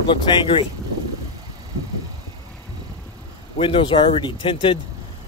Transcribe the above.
Looks angry. Windows are already tinted.